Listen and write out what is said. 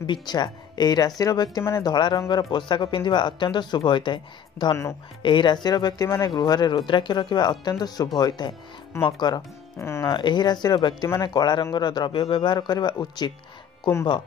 ବିଛା, ଏହି ରାଶିର ବ୍ୟକ୍ତିମାନେ ଧଳା ରଙ୍ଗର ପୋଷାକ ପିନ୍ଧିବା ଅତ୍ୟନ୍ତ ଶୁଭ ହୋଇଥାଏ। ଧନୁ, ଏହି ରାଶିର ବ୍ୟକ୍ତିମାନେ ଗୃହରେ ରୁଦ୍ରାକ୍ଷ ରଖିବା ଅତ୍ୟନ୍ତ ଶୁଭ ହୋଇଥାଏ। ମକର, ଏହି ରାଶିର ବ୍ୟକ୍ତିମାନେ କଳା ରଙ୍ଗର ଦ୍ରବ୍ୟ ବ୍ୟବହାର କରିବା ଉଚିତ। କୁମ୍ଭ।